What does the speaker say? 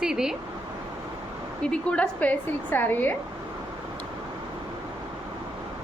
ఇది కూడా space silk శారీయే.